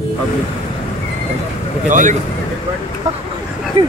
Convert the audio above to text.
Public. Okay, thank you.